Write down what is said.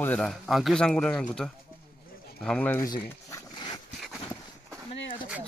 Angki sangkuda kangkuto. Ghamlai গৈছেগে।